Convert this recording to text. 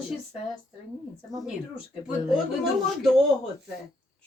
Чи сестри? Ні, це, мабуть, Ні. дружки були. От молодого це.